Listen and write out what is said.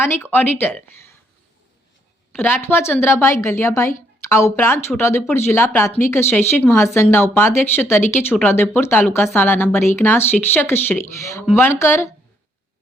સ્થાનિક ઓડિટર રાઠવા ચંદ્રાભાઈ ગલિયાભાઈ. આ ઉપરાંત છોટાઉદેપુર જિલ્લા પ્રાથમિક શૈક્ષિક મહાસંઘના ઉપાધ્યક્ષ તરીકે છોટાઉદેપુર તાલુકા શાળા નંબર 1ના શિક્ષક શ્રી વણકર.